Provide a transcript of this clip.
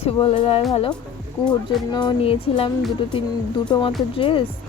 বলে দেয় ভালো। কুহুর জন্য নিয়েছিলাম দুটো মতো ড্রেস।